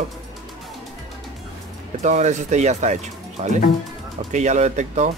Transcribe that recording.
De todas maneras, este ya está hecho, ¿sale? Ok, ya lo detectó.